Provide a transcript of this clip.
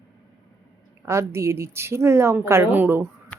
আর দিয়ে দিচ্ছি লঙ্কার গুঁড়ো।